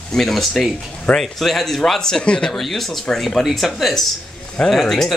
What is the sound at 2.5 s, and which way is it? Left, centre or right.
Speech, centre.